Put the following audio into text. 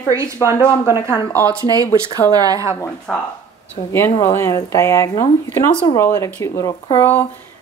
For each bundle, I'm going to kind of alternate which color I have on top. So again, rolling at a diagonal. You can also roll it a cute little curl.